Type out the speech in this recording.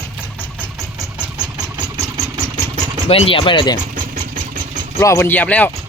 เบิ่นเหยียบไปแล้วเดี๋ยว ล้อเพิ่นเหยียบแล้ว